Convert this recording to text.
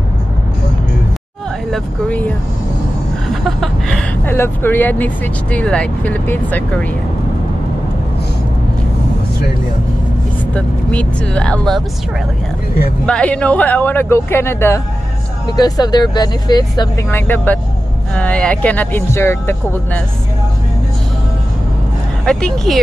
Oh, I love Korea. I love Korea. Next, which do you like? Philippines or Korea? Australia. Me too. I love Australia. Yeah. But you know what? I want to go Canada because of their benefits, something like that. But I cannot endure the coldness. I think here.